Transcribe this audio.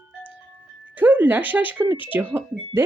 Köylüler şaşkınlık içinde.